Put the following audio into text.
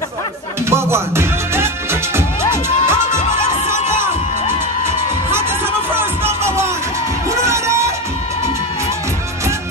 Wagwan. This is my first number one. Who ready?